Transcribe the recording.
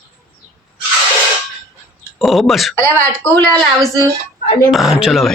ઓ બસ. અલે વાટકો લે લાવશું. હા, ચલો ભાઈ.